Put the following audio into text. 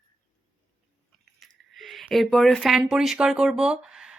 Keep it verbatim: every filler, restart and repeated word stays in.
এরপরে ফ্যান পরিষ্কার করব।